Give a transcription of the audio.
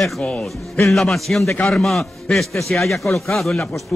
Lejos, en la mansión de Karma, este se haya colocado en la postura.